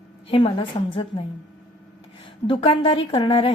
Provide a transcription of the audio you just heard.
हे मला समजत नाही. दुकानदारी करणाऱ्या.